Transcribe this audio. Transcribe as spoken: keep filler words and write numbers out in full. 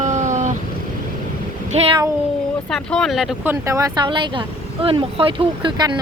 แถวสาทรแหละทุกคนแต่ว่าสาวไร่ก็เอิ้นบ่ค่อยถูกคือกัน.